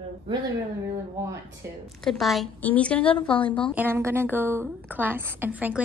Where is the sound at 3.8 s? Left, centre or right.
Centre.